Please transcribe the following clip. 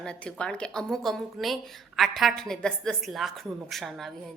નથી થયું, કારણ કે અમુક અમુકને 8-8 ને 10-10 લાખનું નુકસાન આવ્યું.